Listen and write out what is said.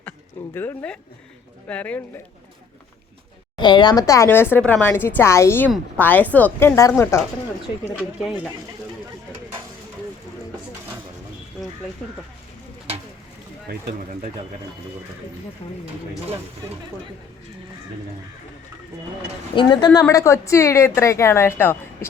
ഇതുണ്ട്, വേറെയുണ്ട്. ഏഴാമത്തെ ആനിവേഴ്സറി പ്രമാണിച്ച് ചായയും പായസവും ഒക്കെ ഉണ്ടായിരുന്നു കേട്ടോ. പിടിക്കാനില്ല. പ്ലേറ്റ് എടുത്തോ. പൈസ രണ്ടാഴ്ച ആൾക്കാരെ കൊണ്ട് കൊടുത്തിട്ട്. ഇന്നത്തെ നമ്മുടെ കൊച്ചു വീഡിയോ ഇത്രയൊക്കെയാണ് കേട്ടോ.